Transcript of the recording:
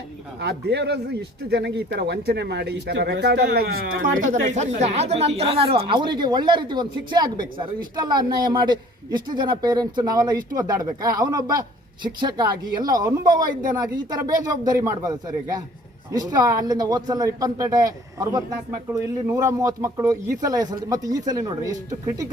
ಆ ದೇವರಾಜ್ ಇಷ್ಟು ಜನಗೆ ಈ ತರ ವಂಚನೆ ಮಾಡಿ ಈ ತರ ರೆಕಾರ್ಡ್ ಎಲ್ಲ ಇಷ್ಟು ಮಾಡ್ತಾ ಇದ್ದಾನೆ ಸರ್. ಇದಾದ ನಂತರ ನಾನು ಅವರಿಗೆ ಒಳ್ಳೆ ರೀತಿ ಒಂದು ಶಿಕ್ಷೆ ಆಗ್ಬೇಕು ಸರ್. ಇಷ್ಟೆಲ್ಲ ಅನ್ಯಾಯ ಮಾಡಿ ಇಷ್ಟು ಜನ ಪೇರೆಂಟ್ಸ್ ನಾವೆಲ್ಲ ಇಷ್ಟು ಒದ್ದಾಡ್ಬೇಕಾ? ಅವನೊಬ್ಬ ಶಿಕ್ಷಕ ಆಗಿ ಎಲ್ಲ ಅನುಭವ ಇದ್ದನಾಗಿ ಈ ತರ ಬೇಜವಾಬ್ದಾರಿ ಮಾಡ್ಬೋದು ಸರ್. ಈಗ ಇಷ್ಟು ಅಲ್ಲಿಂದ ಹೋದ್ ಸಲ ರಿಪ್ಪನ್ಪೇಟೆ 64 ಮಕ್ಕಳು, ಇಲ್ಲಿ 130 ಮಕ್ಕಳು, ಈ ಸಲ SLC ಮತ್ತು ಈ ಸಲ ನೋಡ್ರಿ ಎಷ್ಟು ಕ್ರಿಟಿಕಲ್.